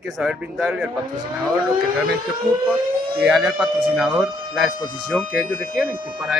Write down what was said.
Que saber brindarle al patrocinador lo que realmente ocupa y darle al patrocinador la exposición que ellos requieren, que para